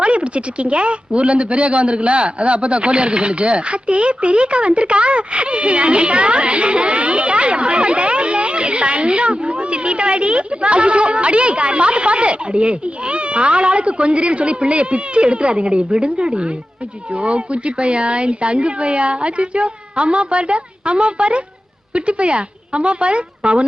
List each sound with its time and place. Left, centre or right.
0.0 s speech: right